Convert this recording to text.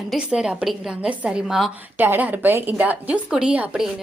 நன்றி சார் அப்படிங்கிறாங்க. சரிம்மா, டயர்டா இருப்பேன், இந்த ஜூஸ் குடி அப்படின்னு.